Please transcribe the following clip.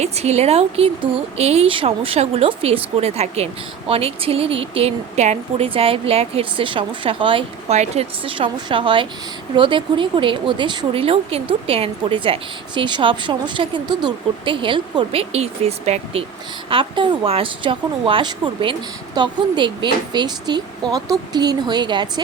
ছেলেরাও কিন্তু এই সমস্যাগুলো ফেস করে থাকেন। অনেক ছেলেরই ট্যান পড়ে যায়, ব্ল্যাক হেডসের সমস্যা হয়, হোয়াইট হেডসের সমস্যা হয়। রোদে ঘুরে ঘুরে ওদের শরীরেও কিন্তু ট্যান পড়ে যায়। সেই সব সমস্যা কিন্তু দূর করতে হেল্প করবে এই ফেস প্যাকটি। আফটার ওয়াশ, যখন ওয়াশ করবেন তখন দেখবেন ফেসটি কত ক্লিন হয়ে গেছে।